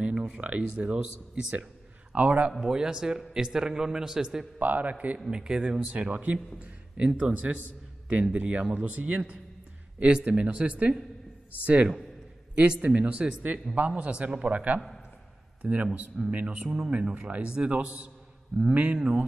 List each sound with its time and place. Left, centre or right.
0.0 s speech: centre
2.6 s a man's voice: centre
4.6 s a man's voice: right
5.3 s a man's voice: centre
6.1 s a man's voice: right
16.6 s a man's voice: centre
16.9 s a man's voice: right
18.9 s a man's voice: centre